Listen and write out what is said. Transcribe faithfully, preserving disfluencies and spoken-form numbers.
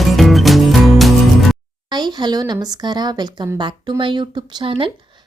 Hi, hello, ನಮಸ್ಕಾರ. Welcome back to my YouTube channel.